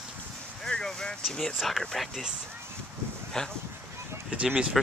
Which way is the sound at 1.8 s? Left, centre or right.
Centre.